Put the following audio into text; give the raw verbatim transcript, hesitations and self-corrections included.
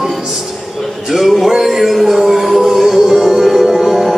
The way you look.